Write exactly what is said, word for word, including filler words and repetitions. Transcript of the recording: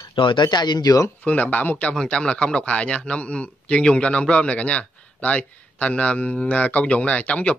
Rồi tới chai dinh dưỡng, Phương đảm bảo một trăm phần trăm là không độc hại nha. Nó chuyên dùng cho nấm rơm này cả nhà. Đây, thành công dụng này chống dột.